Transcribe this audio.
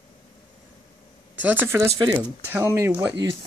So that's it for this video. Tell me what you